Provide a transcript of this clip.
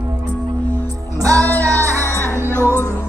But I know.